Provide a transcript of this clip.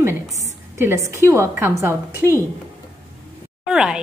Minutes till a skewer comes out clean. Alright.